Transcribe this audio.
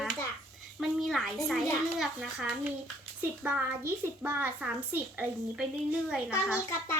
มันมีหลายไซส์ให้เลือกนะคะ มี 10 บาท 20 บาท 30 อะไรอย่างนี้ไปเรื่อยๆนะคะ ก็มีกระต่าย